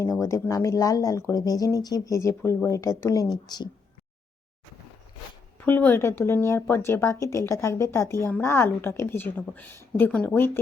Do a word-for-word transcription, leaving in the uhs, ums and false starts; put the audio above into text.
নেবো। দেখুন, আমি লাল লাল করে ভেজে নিচ্ছি, ভেজে ফুলবড়িটা তুলে নিচ্ছি। ফুলবড়িটা তুলে নেওয়ার পর যে বাকি তেলটা থাকবে তাতেই আমরা আলুটাকে ভেজে নেবো। দেখুন, ওই।